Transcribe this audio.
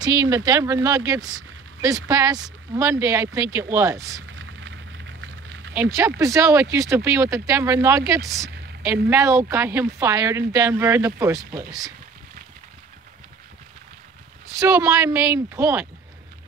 Team, the Denver Nuggets, this past Monday, I think it was. And Jeff Bzdelik used to be with the Denver Nuggets, and Melo got him fired in Denver in the first place. So my main point.